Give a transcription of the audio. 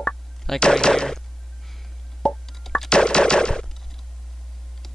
Like right here.